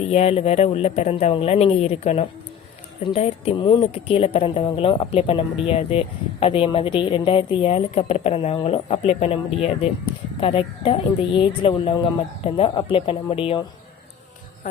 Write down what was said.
7 வரை உள்ள பிறந்தவங்களாம் நீங்கள் இருக்கணும். 2003க்கு கீழே பிறந்தவங்களும் அப்ளை பண்ண முடியாது. அதே மாதிரி 2007க்கு அப்புறம் பிறந்தவங்களும் அப்ளை பண்ண முடியாது. கரெக்டாக இந்த ஏஜில் உள்ளவங்க மட்டும்தான் அப்ளை பண்ண முடியும்.